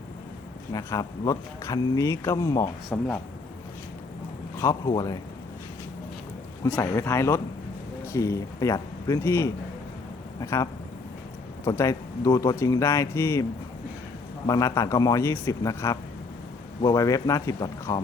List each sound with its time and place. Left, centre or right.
0.7 s speech: centre
4.6 s speech: centre
6.7 s speech: centre
14.4 s speech: centre